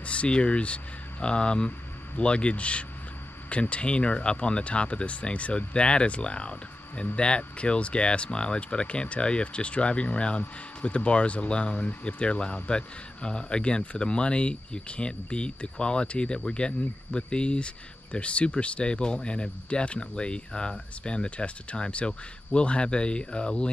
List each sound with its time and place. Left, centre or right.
0.0 s a man's voice: left